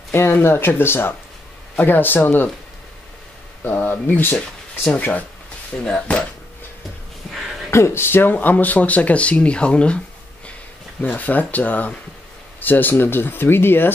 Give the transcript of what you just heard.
And check this out. I got a sound of music soundtrack in that, but still almost looks like a Nihona. Matter of fact, it says in the 3DS.